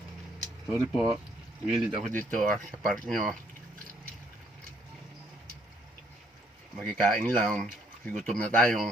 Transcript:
Sorry po, gilid ako dito sa park nyo. Magkikain lang. Gutom na tayo.